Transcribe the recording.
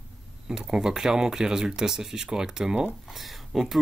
Donc on voit clairement que les résultats s'affichent correctement. On peut